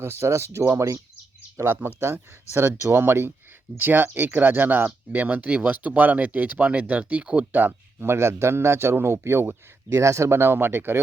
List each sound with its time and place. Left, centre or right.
0.0 s a man's voice: right
1.5 s a man's voice: right
7.7 s a man's voice: right